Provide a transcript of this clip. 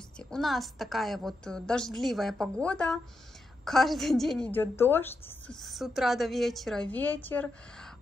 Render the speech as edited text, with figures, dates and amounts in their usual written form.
У нас такая вот дождливая погода. Каждый день идет дождь с утра до вечера, ветер.